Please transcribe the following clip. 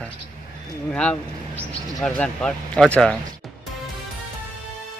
यहाँ गर्दन पर। अच्छा।